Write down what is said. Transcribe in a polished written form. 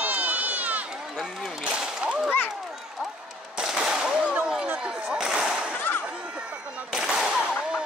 何にも見えない。こんな大きなってる。